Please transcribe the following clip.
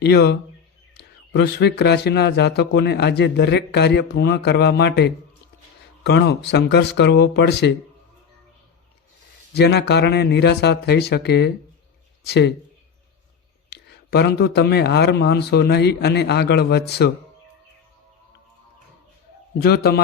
વૃશ્ચિક રાશિના જાતકોને આજે દરેક કાર્ય પૂર્ણ કરવા માટે ઘણો સંઘર્ષ કરવો પડશે, જેના કારણે નિરાશા થઈ શકે છે. પરંતુ તમે હાર માનશો નહીં અને આગળ વધશો. જો તમારા